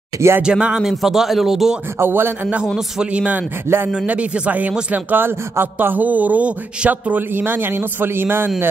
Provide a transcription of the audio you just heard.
يا جماعة، من فضائل الوضوء أولا أنه نصف الإيمان، لأن النبي في صحيح مسلم قال: الطهور شطر الإيمان، يعني نصف الإيمان.